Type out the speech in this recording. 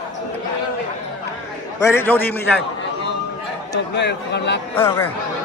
เฮ้ยโชคดีมีใจ จบด้วยความรัก เออโอเค